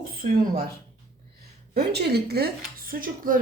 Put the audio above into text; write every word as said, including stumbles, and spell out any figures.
Suyum var. Öncelikle sucukları